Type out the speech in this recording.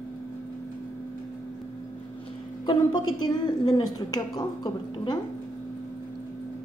Con un poquitín de nuestro choco, cobertura.